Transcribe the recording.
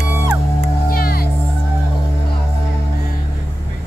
Yes!